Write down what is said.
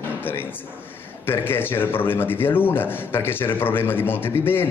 Monterenzi, perché c'era il problema di Via Luna, perché c'era il problema di Monte Bibelli.